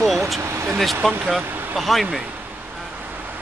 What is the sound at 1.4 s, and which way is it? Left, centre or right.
Speech, right.